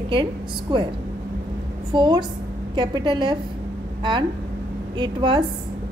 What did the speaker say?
Second square. Force capital F, and it was